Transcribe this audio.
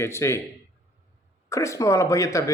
છે. ખ્રિસ્તમાં વહાલા ભાઈઓ.